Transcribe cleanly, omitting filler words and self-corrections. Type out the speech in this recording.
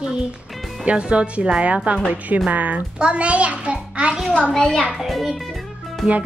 要收起来，要放回去吗？我们两个，阿弟，我们两个一起。你要。